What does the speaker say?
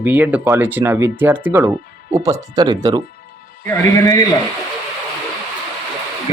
B Ed ಕಾಲೇಜಿನ ವಿದ್ಯಾರ್ಥಿಗಳು ಉಪಸ್ಥಿತರಿದ್ದರು. ಅರಿವಿನೇ ಇಲ್ಲ.